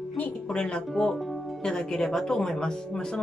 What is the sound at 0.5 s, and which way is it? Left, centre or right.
Speech, left.